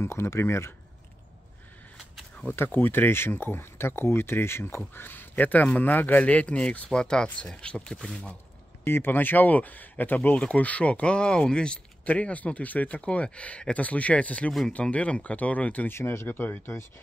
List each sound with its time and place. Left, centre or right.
0.0 s speech: left
2.5 s speech: left; by 8.2 s centre
8.8 s speech: left
10.3 s speech: left
12.0 s speech: left
15.9 s speech: left
16.3 s speech: left